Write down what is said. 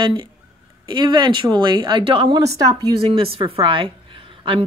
And eventually, I want to stop using this for fry. I'm